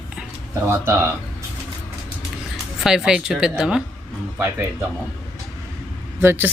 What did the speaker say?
తర్వాత 5 5 చూపిద్దామా? 5 5 ఇద్దాము. ఇది వచ్చేసి.